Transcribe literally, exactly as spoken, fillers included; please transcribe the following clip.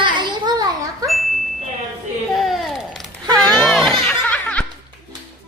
อายุเท่าไหร่แล้วคะ แปดสิบ